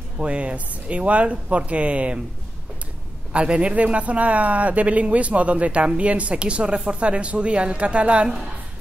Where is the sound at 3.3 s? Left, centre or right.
Right.